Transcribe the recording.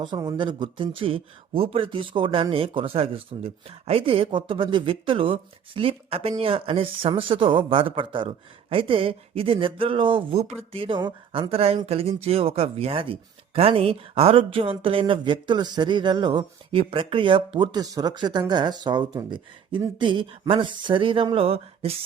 అవసరం ఉందని గుర్తించి ఊపిరి తీసుకోవడాన్ని కొనసాగిస్తుంది. అయితే కొంతమంది వ్యక్తులు స్లీప్ అప్నియా అనే సమస్యతో బాధపడతారు. అయితే ఇది నిద్రలో ఊపిరి తీయడం అంతరాయం కలిగించే ఒక వ్యాధి. కానీ ఆరోగ్యవంతులైన వ్యక్తుల శరీరాల్లో ఈ ప్రక్రియ పూర్తి సురక్షితంగా సాగుతుంది. ఇది మన శరీరంలో.